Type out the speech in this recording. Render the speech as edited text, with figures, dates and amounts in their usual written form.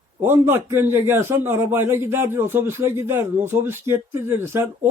10 dakika önce gelsen arabayla giderdin, otobüsle giderdin. Otobüs gitti dedi. Sen.